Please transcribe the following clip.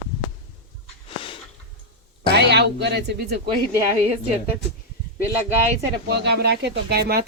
ભાઈ આવું કરે છે, બીજું કોઈ ને આવી હેસિયત નથી. પેલા ગાય છે ને પગ આમ રાખે તો ગાય માથું.